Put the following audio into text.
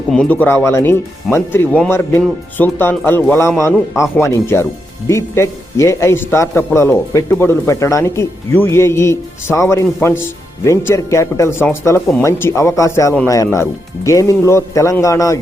ముందుకు రావాలని మంత్రి ఒమర్ బిన్ సుల్తాన్ అల్ ఒలామాను ఆహ్వానించారు. Deep tech, AI స్టార్టప్లలో పెట్టుబడులు పెట్టడానికి UAE sovereign funds, venture capital సంస్థలకు మంచి అవకాశాలున్నాయన్నారు. గేమింగ్లో తెలంగాణ